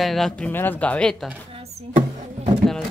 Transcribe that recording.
Las primeras gavetas. Ah, sí. Están las